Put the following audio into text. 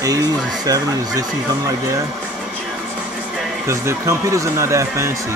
80s and 70s and 60s, something like that. Because the computers are not that fancy.